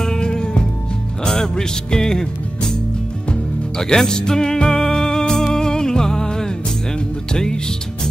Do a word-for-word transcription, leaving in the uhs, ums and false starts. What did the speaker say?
Ivory skin against the moonlight and the taste.